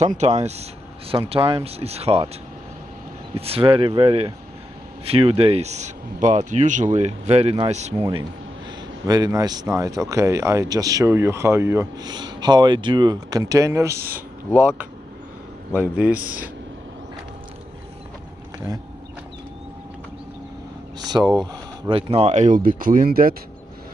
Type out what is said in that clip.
Sometimes it's hot. It's very, very few days, but usually very nice morning, very nice night. Okay, I just show you how I do containers lock like this. Okay. So right now I will be clean that.